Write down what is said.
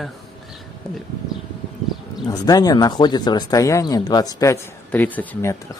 Здание находится в расстоянии 25-30 метров.